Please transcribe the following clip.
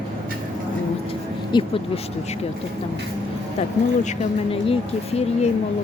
От. Їх по дві штучки ото там. Так, молочка в мене є, і кефір є, і молоко.